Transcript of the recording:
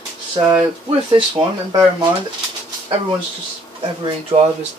So with this one, and bear in mind, every driver's